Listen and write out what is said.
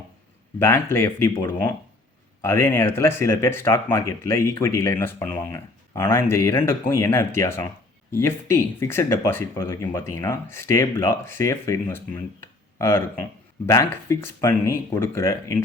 பேங்க்கில் எஃப்டி போடுவோம். அதே நேரத்தில் சில பேர் ஸ்டாக் மார்க்கெட்டில் ஈக்விட்டியில் இன்வெஸ்ட் பண்ணுவாங்க. ஆனால் இந்த இரண்டுக்கும் என்ன வித்தியாசம்? FD, fixed deposit பொறுத்த வரைக்கும் பார்த்தீங்கன்னா ஸ்டேபிளாக சேஃப் இன்வெஸ்ட்மெண்ட்டாக இருக்கும். பேங்க் ஃபிக்ஸ் பண்ணி கொடுக்குற.